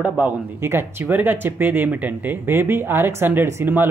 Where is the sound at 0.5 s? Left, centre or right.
Right.